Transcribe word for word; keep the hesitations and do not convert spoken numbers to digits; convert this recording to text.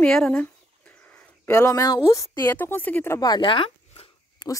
Primeira, né? Pelo menos os tetos eu consegui trabalhar. Os